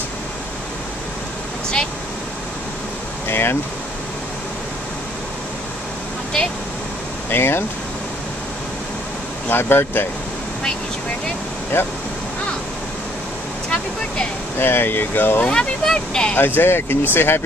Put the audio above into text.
Wednesday. And? Monday. And? My birthday. Wait, is your birthday? Yep. Oh. Happy birthday. There you go. Well, happy birthday. Isaiah, can you say happy